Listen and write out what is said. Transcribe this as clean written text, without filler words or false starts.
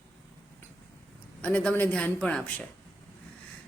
અને તમને ધ્યાન પણ આપશે.